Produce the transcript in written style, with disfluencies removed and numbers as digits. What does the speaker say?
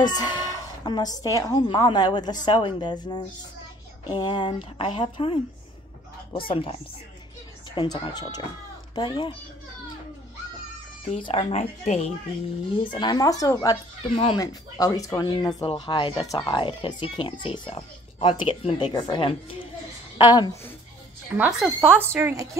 I'm a stay-at-home mama with a sewing business, and I have time. Well, sometimes. Depends on my children. But yeah. These are my babies. And I'm also at the moment, oh, he's going in his little hide. That's a hide because he can't see, so I'll have to get something bigger for him. I'm also fostering a kitten.